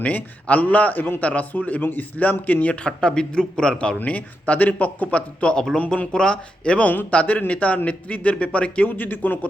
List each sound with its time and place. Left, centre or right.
0.0 s a man's voice: left
4.0 s speech: left
8.9 s a man's voice: left